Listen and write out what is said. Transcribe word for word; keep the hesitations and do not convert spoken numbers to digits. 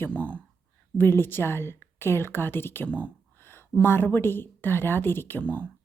വിളിച്ചാൽ കേൾക്കാതിരിക്കുമോ? മറുപടി തരാതിരിക്കുമോ?